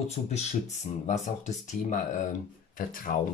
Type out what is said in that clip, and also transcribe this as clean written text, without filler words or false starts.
Zu beschützen, was auch das Thema Vertrauen.